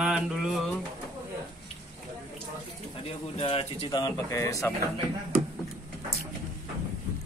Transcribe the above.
Dulu. Tadi aku udah cuci tangan pakai sabun.